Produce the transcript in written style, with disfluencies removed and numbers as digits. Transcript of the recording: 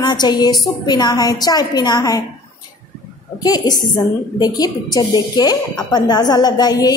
चाहिए, सूप पीना है, चाय पीना है। ओके, इस सीजन देखिए, पिक्चर देख के आप अंदाज़ा लगाइए।